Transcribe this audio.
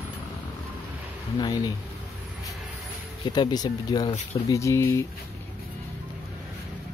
Nah, ini kita bisa jual per biji.